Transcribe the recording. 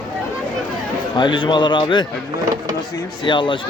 Hayırlı cumalar abi. Nasıl iyi misin? İyi Allah aşkına.